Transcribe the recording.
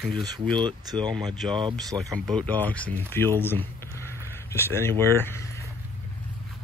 Can just wheel it to all my jobs, like on boat docks and fields and just anywhere.